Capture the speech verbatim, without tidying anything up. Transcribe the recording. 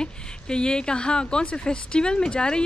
कि ये कहाँ कौन से फेस्टिवल में जा रही है।